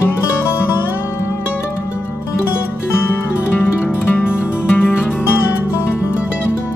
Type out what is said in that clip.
(no speech)